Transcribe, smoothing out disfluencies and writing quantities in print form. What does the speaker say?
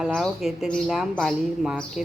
মালাও গেঁথে নিলাম বালির মাকে।